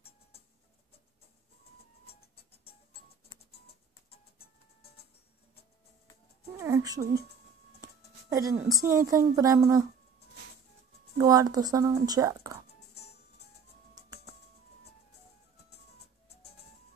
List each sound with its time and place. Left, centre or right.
2.0 s music: left
6.6 s speech: centre
7.8 s music: centre
8.8 s speech: centre
11.1 s speech: centre